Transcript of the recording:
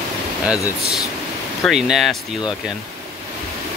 As it's pretty nasty looking.